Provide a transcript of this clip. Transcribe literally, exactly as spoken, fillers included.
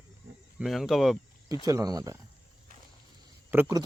మేము ఇంకా పిచ్చోళ్ళం అనమాట. ప్రకృతి.